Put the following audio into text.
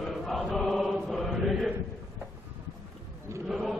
Par notre légué. Nous devons.